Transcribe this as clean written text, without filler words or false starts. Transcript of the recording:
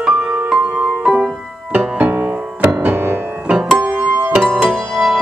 (no speech)